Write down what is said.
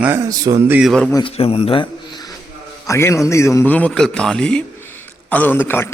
So வந்து இது வரைக்கும் எக்ஸ்பிளைன் பண்ணுறேன். அகைன் வந்து இது முதுமக்கள் தாலி, அதை வந்து காட்டு.